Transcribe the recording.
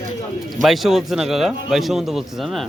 2200 বলছে না কাকা? 2200 মতো বলছে না?